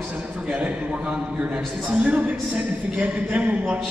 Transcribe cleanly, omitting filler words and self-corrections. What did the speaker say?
Set it, forget it, and work on your next It's a little bit set and forget, but then we'll watch.